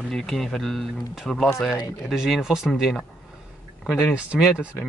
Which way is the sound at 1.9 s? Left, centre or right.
Centre.